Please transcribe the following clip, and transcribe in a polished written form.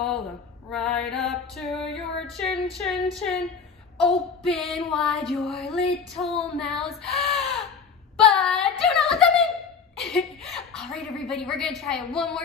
Right up to your chin, chin, chin. Open wide your little mouths, but do not let them in. All right, everybody, we're gonna try it one more